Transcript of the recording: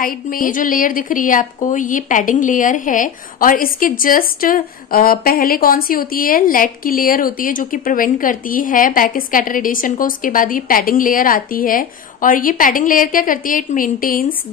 Side में ये जो लेयर दिख रही है आपको, ये पैडिंग लेयर है और इसके जस्ट पहले कौन सी होती है, लेड की लेयर होती है जो कि प्रिवेंट करती है back scatter radiation को। उसके बाद ये पैडिंग लेयर आती है और ये पैडिंग लेयर क्या करती है, it maintains